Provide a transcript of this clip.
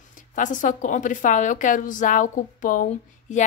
Faça sua compra e fala, eu quero usar o cupom.